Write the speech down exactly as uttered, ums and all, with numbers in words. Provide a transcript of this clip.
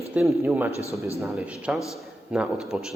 W tym dniu macie sobie znaleźć czas na odpoczynek.